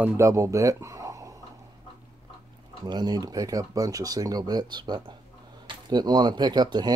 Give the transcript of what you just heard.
One double bit. I need to pick up a bunch of single bits, but didn't want to pick up the